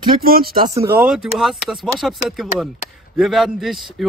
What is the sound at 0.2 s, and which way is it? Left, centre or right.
Speech, right.